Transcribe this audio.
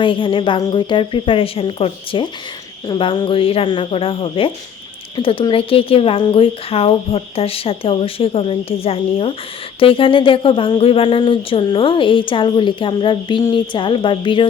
এখানে বাঙ্গুইটার প্রিপারেশান করছে, বাঙ্গুই রান্না করা হবে। তো তোমরা কে কে বাঙ্গুই খাও ভর্তার সাথে অবশ্যই কমেন্টে জানিও। তো এখানে দেখো বাঙ্গুই বানানোর জন্য এই চালগুলিকে আমরা বিন্নি চাল বা বিরন।